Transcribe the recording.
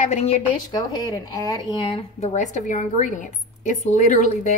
Have it in your dish, go ahead and add in the rest of your ingredients. It's literally that